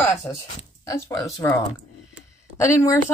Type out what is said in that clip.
Glasses. That's what was wrong. I didn't wear